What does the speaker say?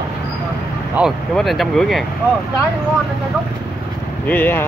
Rồi, cái mít này 150 ngàn. Trái ngon, trái gốc. Như vậy hả?